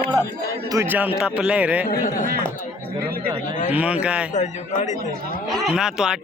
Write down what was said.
तू जाम तापलाय रे. मग काय ना तो.